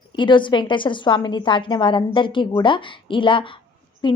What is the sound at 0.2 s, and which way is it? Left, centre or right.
A woman's voice, centre.